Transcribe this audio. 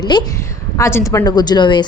వెళ్ళి ఆ చింతపండు గుజ్జులో వేసి.